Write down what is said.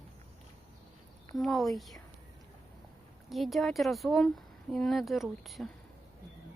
Малий. Їдять разом і не деруться.